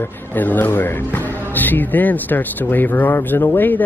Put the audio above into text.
and lower. She then starts to wave her arms in a way that